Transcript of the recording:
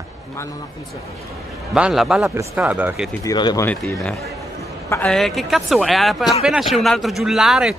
Ma non ha funzionato. Balla, balla per strada che ti tiro le monetine. Ma che cazzo vuoi? Appena c'è un altro giullare.